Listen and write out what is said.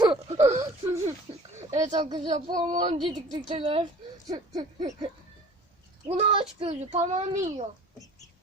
Evet arkadaşlar, parmağım didiklikteler. Bunu aç gözü parmağımı yiyor.